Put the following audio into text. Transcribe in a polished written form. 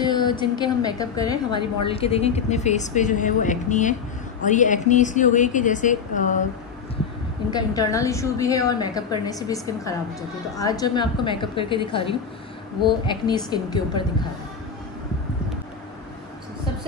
जिनके हम मेकअप करें, हमारी मॉडल के देखें कितने फेस पे जो है वो एक्नी है, और ये एक्नी इसलिए हो गई कि जैसे इनका इंटरनल इशू भी है और मेकअप करने से भी स्किन ख़राब हो जाती है। तो आज जब मैं आपको मेकअप करके दिखा रही हूँ वो एक्नी स्किन के ऊपर दिखा रही हूँ। सबसे